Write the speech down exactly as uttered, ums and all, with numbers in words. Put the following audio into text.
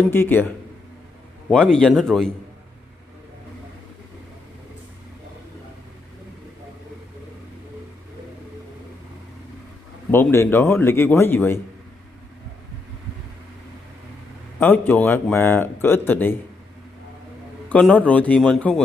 Kia kìa, quá bị danh hết rồi. Bóng đèn đó là cái quái gì vậy? Áo choàng ác mà có ít thật đi. Có nó rồi thì mình không.